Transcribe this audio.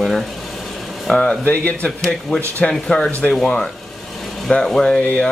Winner. They get to pick which 10 cards they want. That way,